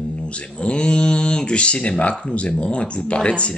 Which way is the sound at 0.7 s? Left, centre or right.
Left.